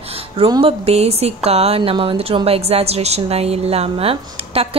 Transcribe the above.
ரொம்ப பேசிக்காக நம்ம வந்துட்டு ரொம்ப எக்ஸாஜரேஷன்லாம் இல்லாமல் டக்கு.